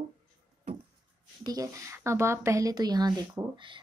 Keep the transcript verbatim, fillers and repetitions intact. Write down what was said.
two, ठीक है। अब आप पहले तो यहाँ देखो।